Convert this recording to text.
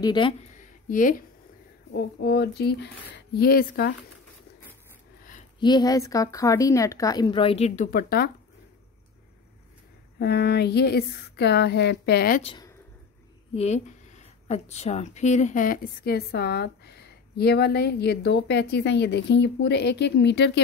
है ये। और जी ये इसका, ये है इसका खाड़ी नेट का एम्ब्रॉयडर्ड दुपट्टा। ये इसका है पैच ये। अच्छा, फिर है इसके साथ ये वाले, ये दो पैचेस हैं। ये देखें, ये पूरे एक एक मीटर के।